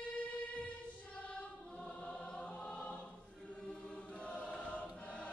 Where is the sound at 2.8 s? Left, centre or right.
Left.